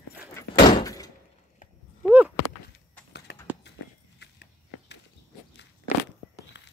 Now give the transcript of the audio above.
Woo!